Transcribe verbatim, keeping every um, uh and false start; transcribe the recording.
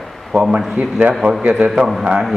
พอมันคิดแล้วเขาก็จะต้องหา